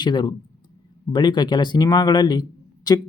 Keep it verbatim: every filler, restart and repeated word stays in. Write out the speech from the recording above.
ಬಳಿಕ ಕೆಲ ಸಿನಿಮಾಗಳಲ್ಲಿ ಚಿಕ್ಕ.